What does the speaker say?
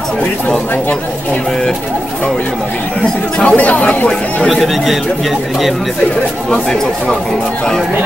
Om Fao och Juna vinner så Då möter vi Gail och Nete. Då det är topp två kommer möta.